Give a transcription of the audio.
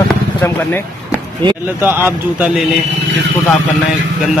ख़त्म करने। पहले तो आप जूता ले लें जिसको साफ करना है गंदा।